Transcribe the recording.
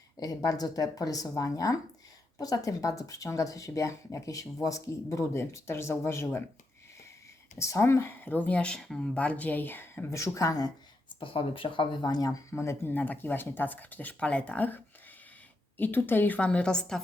bardzo te porysowania. Poza tym bardzo przyciąga do siebie jakieś włoski, brudy, co też zauważyłem. Są również bardziej wyszukane sposoby przechowywania monet na takich właśnie tackach czy też paletach. I tutaj już mamy rozstaw.